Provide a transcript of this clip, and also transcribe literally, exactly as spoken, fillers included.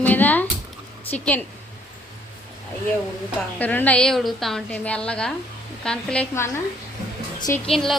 మీద చికెన్. అయ్యే ఉడుకుతా. రెండు అయ్యే ఉడుకుతా ఉంటాయి మెల్లగా. కంతలేక మన చికెన్లో.